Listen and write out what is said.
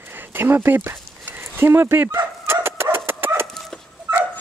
Dis-moi bib. Dis-moi bib.